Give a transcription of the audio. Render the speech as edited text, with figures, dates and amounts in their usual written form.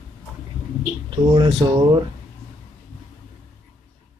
थोड़ा सा और।